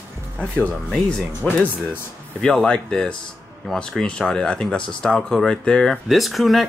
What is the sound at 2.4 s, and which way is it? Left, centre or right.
Speech, centre.